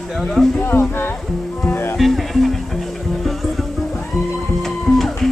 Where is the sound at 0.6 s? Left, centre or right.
Left.